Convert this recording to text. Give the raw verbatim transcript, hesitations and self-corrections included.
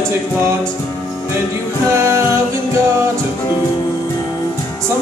Lot, and you haven't got a clue. Some